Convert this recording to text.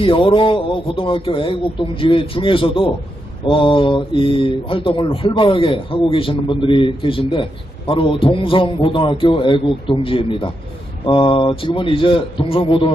여러 고등학교 애국동지회 중에서도 이 활동을 활발하게 하고 계시는 분들이 계신데 바로 동성고등학교 애국동지회입니다. 지금은 이제 동성고등학교